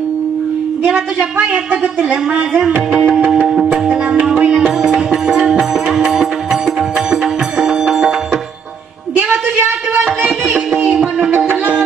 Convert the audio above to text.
देवा तुझ्या पायात गुतलं माझं मन, तुला मोबाईल लावते. देवा तुझी आठवण लई लई म्हणून तुला.